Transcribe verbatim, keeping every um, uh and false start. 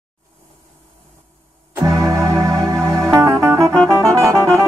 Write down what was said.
(no speech)